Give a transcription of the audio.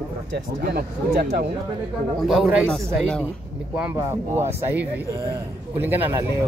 Protest ama kuja town. Kwa urahisi zaidi ni kwamba kuwa sasa hivi kulingana na leo.